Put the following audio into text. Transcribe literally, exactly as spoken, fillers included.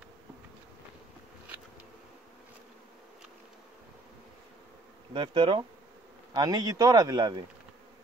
Δεύτερο. Ανοίγει τώρα δηλαδή.